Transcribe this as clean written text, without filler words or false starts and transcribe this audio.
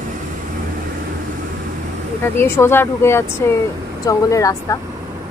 এটা দিয়ে সোজা ঢুকে যাচ্ছে জঙ্গলের রাস্তা।